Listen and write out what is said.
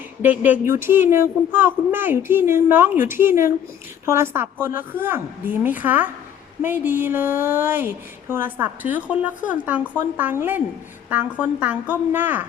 เด็กๆอยู่ที่หนึ่งคุณพ่อคุณแม่อยู่ที่หนึ่งน้องอยู่ที่หนึ่งโทรศัพท์คนละเครื่องดีไหมคะ ไม่ดีเลย โทรศัพท์ถือคนละเครื่องต่างคนต่างเล่น ต่างคนต่างก้มหน้า